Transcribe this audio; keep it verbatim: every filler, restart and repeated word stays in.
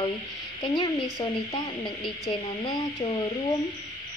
កញ្ញាមីសូនីតានិង D J ណាណាចូលរួម។